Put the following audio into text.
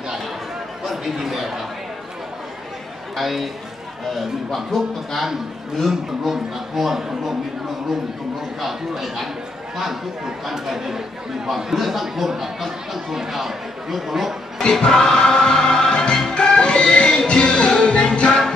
ได้ เมื่อปีที่แล้วครับ ไอ มีความทุกข์กับการลืมชมรมนครชมรมมิตรเมืองลุงชมรมชาวทุไรกันสร้างทุกข์กันไปดีมีความเรื่องสังคมกับสังคมชาวยกลบ ชื่อหนึ่งชัด